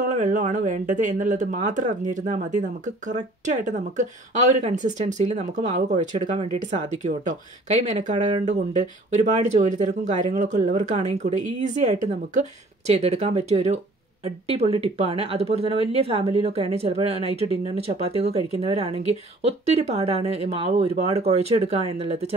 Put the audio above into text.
വെള്ളമാണ് വേണ്ടത് എന്നുള്ളത് മാത്രം അറിഞ്ഞിരുന്നാൽ മതി. നമുക്ക് കറക്റ്റായിട്ട് നമുക്ക് ആ ഒരു കൺസിസ്റ്റൻസിയിൽ നമുക്ക് മാവ് കുഴച്ചെടുക്കാൻ വേണ്ടിയിട്ട് സാധിക്കും കേട്ടോ. കൈ മെനക്കാടുകൊണ്ട് ഒരുപാട് ജോലി തിരക്കും കാര്യങ്ങളൊക്കെ ഉള്ളവർക്കാണെങ്കിൽ കൂടെ ഈസി ആയിട്ട് നമുക്ക് ചെയ്തെടുക്കാൻ പറ്റിയൊരു അടിപൊളി ടിപ്പാണ്. അതുപോലെ തന്നെ വലിയ ഫാമിലിയിലൊക്കെ ആണെങ്കിൽ ചിലപ്പോൾ നൈറ്റ് ഡിന്നറിന് ചപ്പാത്തിയൊക്കെ കഴിക്കുന്നവരാണെങ്കിൽ ഒത്തിരി പാടാണ് മാവ് ഒരുപാട് കുഴച്ചെടുക്കുക എന്നുള്ളത്.